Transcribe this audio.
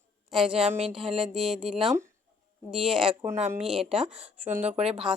এই যে আমি ঢেলে দিয়ে দিলাম। দিয়ে এখন আমি এটা সুন্দর করে ভাজ।